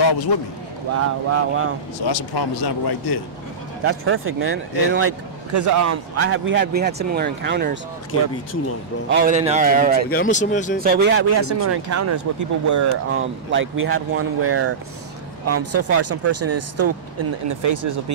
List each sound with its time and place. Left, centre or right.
0.9 s speech: right
2.0 s speech: left
3.8 s speech: right
9.1 s a man's voice: centre
10.1 s speech: centre
10.8 s speech: centre